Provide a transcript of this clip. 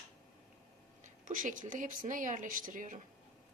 Bu şekilde hepsine yerleştiriyorum.